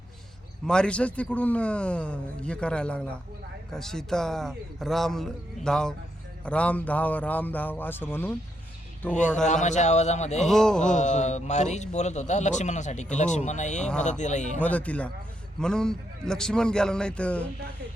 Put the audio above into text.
मारीचच तिकडून हे करायला लागला का सीता राम धाव, राम धाव, राम धाव असं म्हणून तो ओरडायला रामाच्या आवाजामध्ये हो. मारीच बोलत होता लक्ष्मणासाठी की लक्ष्मणा ये, मदतीला ये. मदतीला. म्हणून लक्ष्मण गेला नाही तर.